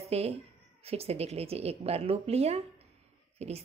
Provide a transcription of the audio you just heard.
से फिर से देख लीजिए, एक बार लूप लिया, फिर इस।